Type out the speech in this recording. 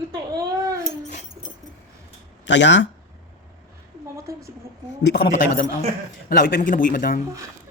Ito, oy. Kaya? Mamatay mo siguro ko. Hindi pa ka mapatay, madam. Ah. Malawig pa imong kinabuhi, madam.